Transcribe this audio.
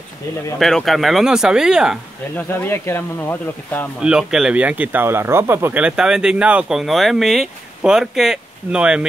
Sí, pero Carmelo no sabía. Él no sabía que éramos nosotros los que estábamos ahí. Los que le habían quitado la ropa, porque él estaba indignado con Noemí, porque Noemí.